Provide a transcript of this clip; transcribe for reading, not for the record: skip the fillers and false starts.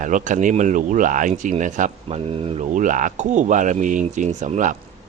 รถคันนี้มันหรูหราจริงๆนะครับ มันหรูหราคู่บารมีจริงๆสำหรับ